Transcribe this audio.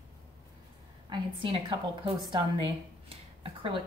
I had seen a couple posts on the acrylic.